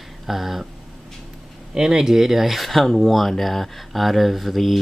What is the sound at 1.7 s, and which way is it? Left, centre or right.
Speech, centre.